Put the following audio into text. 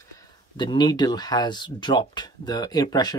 The needle has dropped, the air pressure.